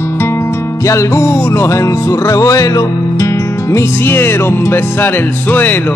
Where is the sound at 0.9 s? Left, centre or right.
Left.